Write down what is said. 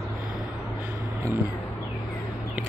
And it